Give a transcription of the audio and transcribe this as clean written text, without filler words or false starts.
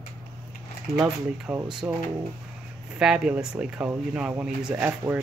lovely cold, so fabulously cold. You know, I want to use the F word.